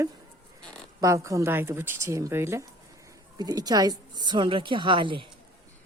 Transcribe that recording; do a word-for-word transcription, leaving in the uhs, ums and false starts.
Balkondaydı bu çiçeğim böyle. Bir de iki ay sonraki hali.